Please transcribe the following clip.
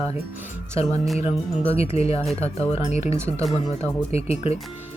आहे. सर्वांनी रंग घेतलेले आहेत हातावर आणि रीलसुद्धा बनवत आहोत एकीकडे.